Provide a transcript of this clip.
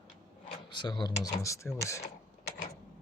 Все гарно змастилось.